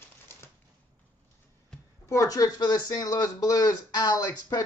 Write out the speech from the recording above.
Portraits for the St. Louis Blues, Alex